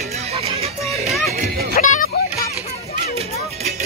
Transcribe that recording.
फटाका।